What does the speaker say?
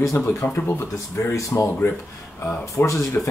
Reasonably comfortable, but this very small grip forces you to think.